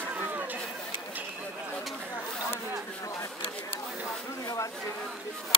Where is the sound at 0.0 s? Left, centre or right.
Right.